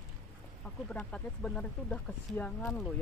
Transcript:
Aku berangkatnya sebenarnya itu udah kesiangan loh ya.